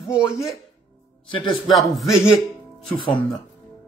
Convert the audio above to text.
Voye Sentespri a pou veye sou fanm nan.